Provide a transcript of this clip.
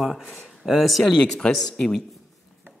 C'est AliExpress, et oui.